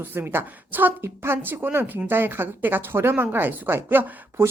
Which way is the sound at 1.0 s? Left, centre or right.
Right.